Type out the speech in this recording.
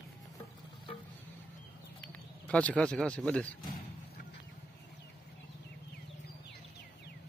کھاسے، کھاسے، کھاسے، ٻدھیس۔